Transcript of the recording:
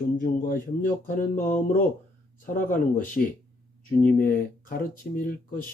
존중과 협력하는 마음으로 살아가는 것이 주님의 가르침일 것입니다.